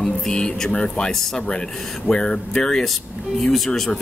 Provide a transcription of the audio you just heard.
The Jamiroquai subreddit, where various users or